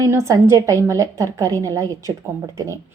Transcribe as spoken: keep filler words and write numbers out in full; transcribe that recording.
ಇನ್ನು ಸಂಜೆ ಟೈಮಲ್ಲೇ ತರಕಾರಿನೆಲ್ಲ ಹೆಚ್ಚಿಟ್ಕೊಂಡ್ಬಿಡ್ತೀನಿ.